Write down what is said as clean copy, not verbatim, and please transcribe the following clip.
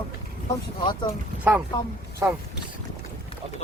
34.3. 3. 3.